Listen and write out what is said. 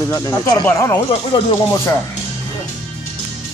I thought about it. Hold on, we're gonna do it one more time.